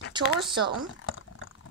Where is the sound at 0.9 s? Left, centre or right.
Left.